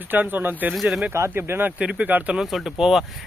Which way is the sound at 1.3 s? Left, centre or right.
Right.